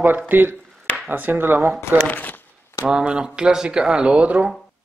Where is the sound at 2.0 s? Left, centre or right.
Left.